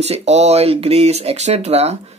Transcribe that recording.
Oil, grease, etc.